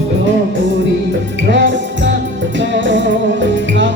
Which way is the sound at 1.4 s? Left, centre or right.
Right.